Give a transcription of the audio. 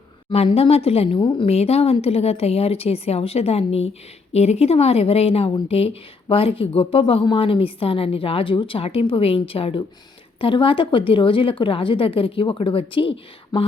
మందమతులను మేధావంతులుగా తయారు చేసే ఔషధాన్ని ఎరిగిన వారెవరైనా ఉంటే వారికి గొప్ప బహుమానం ఇస్తానని రాజు చాటింపు వేయించాడు. తరువాత కొద్ది రోజులకు రాజు దగ్గరికి ఒకడు వచ్చి.